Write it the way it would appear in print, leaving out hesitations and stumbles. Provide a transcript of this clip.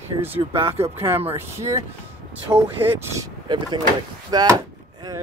Here's your backup camera here, tow hitch, everything like that.